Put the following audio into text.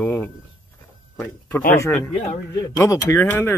Like, put pressure. Yeah, I already did. No, but put your hand there.